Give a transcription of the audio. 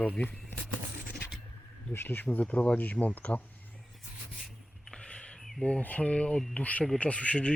Robi. Wyszliśmy wyprowadzić Montka, bo od dłuższego czasu siedzieliśmy.